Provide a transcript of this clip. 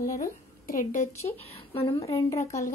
Colour thread వచ్చి మనం రెండు రకాలుగా.